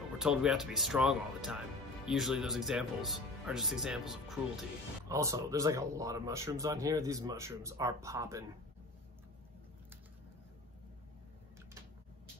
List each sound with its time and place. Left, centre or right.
0.2 s speech: centre
5.0 s speech: centre